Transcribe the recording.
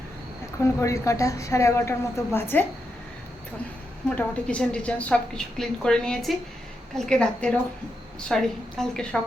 এখন ঘড়ির কাঁটা 11:30টার মতো বাজে। তো মোটামুটি কিচেন টিচেন সব কিছু ক্লিন করে নিয়েছি। কালকে রাতেরও, সরি, কালকে সকাল।